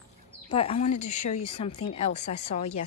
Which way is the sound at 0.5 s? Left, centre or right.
Centre.